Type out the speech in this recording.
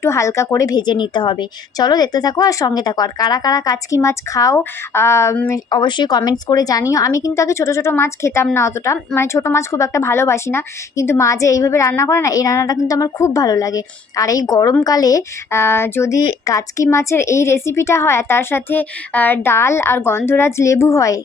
একটু হালকা করে ভেজে নিতে হবে। চলো দেখতে থাকো আর সঙ্গে থাকো। আর কারা কারা কাচকি মাছ খাও অবশ্যই কমেন্টস করে জানিও। আমি কিন্তু আগে ছোটো ছোটো মাছ খেতাম না অতটা, মানে ছোটো মাছ খুব একটা ভালোবাসি না, কিন্তু মা যে এইভাবে রান্না করে না, এই রান্নাটা কিন্তু আমার খুব ভালো লাগে। আর এই গরমকালে যদি কাচকি মাছের এই রেসিপিটা হয় আর তার সাথে ডাল আর গন্ধরাজ লেবু হয়।